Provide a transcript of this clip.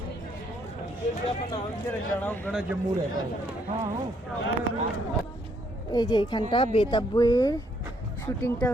এই যে এখানটা বেতাব বইয়ের শুটিংটা।